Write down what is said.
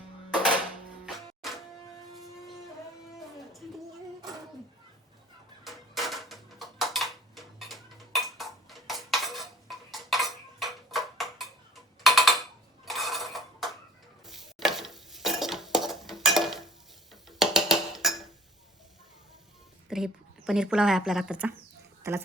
तर हे पनीर पुलाव आहे आपला रात्रीचा, त्याला.